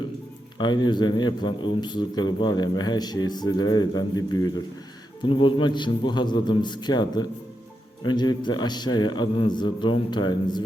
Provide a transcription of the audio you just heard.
Aile üzerine yapılan olumsuzlukları bağlayan ve her şeyi size delalet eden bir büyüdür. Bunu bozmak için bu hazırladığımız kağıdı öncelikle aşağıya adınızı, doğum tarihinizi.